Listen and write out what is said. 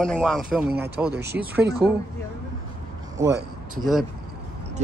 Wondering why I'm filming. I told her she's pretty cool. What? To the other.